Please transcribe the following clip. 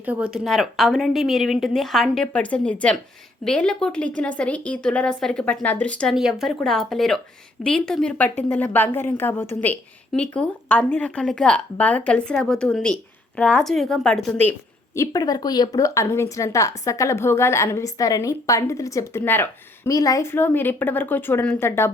బోతున్నారు. అవునండి, మీరు వింటుంది 100% నిజం. వేల కోట్లు ఇచ్చినా సరే ఈ తులారాశి వారికి పట్టిన అదృష్టాన్ని ఎవ్వరు కూడా ఆపలేరు. దీంతో మీరు పట్టిందల్లా బంగారం కాబోతుంది. మీకు అన్ని రకాలుగా బాగా కలిసి రాబోతుంది. రాజయోగం పడుతుంది. ఇప్పటి వరకు ఎప్పుడూ అనుభవించినంత సకల భోగాలు అనుభవిస్తారని పండితులు చెబుతున్నారు. మీ లైఫ్లో మీరు ఇప్పటి వరకు చూడనంత డబ్బు.